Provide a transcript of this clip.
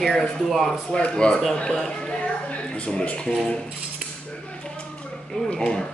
Hear us do all the slurping and stuff, but And some of this corn.